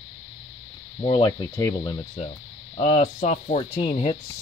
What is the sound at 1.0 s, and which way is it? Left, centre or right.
Speech, centre.